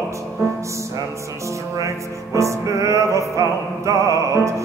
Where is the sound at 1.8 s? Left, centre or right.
Right.